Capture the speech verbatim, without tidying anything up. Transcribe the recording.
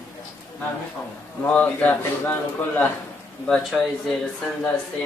ما تقریبا کل بچه های زیر سن هستیم.